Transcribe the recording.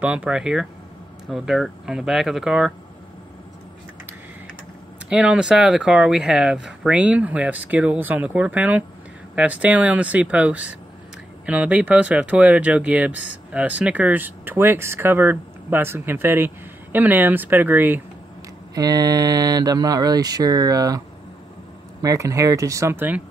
Bump right here, a little dirt on the back of the car. And on the side of the car we have Rheem, we have Skittles on the quarter panel, we have Stanley on the C post, and on the B post we have Toyota Joe Gibbs, Snickers, Twix covered by some confetti, M&M's, Pedigree, and I'm not really sure, American Heritage something.